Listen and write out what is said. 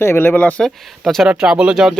Available আছে। তাছাড়া ট্রাভেলে যাওয়ার।